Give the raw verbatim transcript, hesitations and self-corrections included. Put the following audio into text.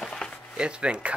It's been cut.